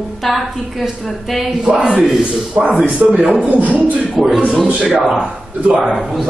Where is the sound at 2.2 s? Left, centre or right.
Right.